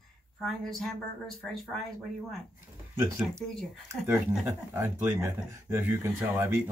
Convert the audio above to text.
Frying those hamburgers, French fries, what do you want? Listen, I feed you. There's no, I believe me, as you can tell, I've eaten.